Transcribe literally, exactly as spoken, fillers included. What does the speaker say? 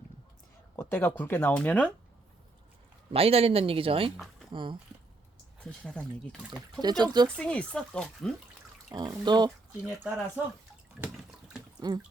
꽃대가 굵게 나오면은 많이 달린다는 얘기죠. 어. 튼실하다는 얘기지 이제. 품종 또, 또. 특성이 있어 또. 응? 어, 또 특징에 따라서. 응.